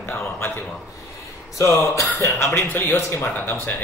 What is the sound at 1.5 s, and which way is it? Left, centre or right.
Speech, left.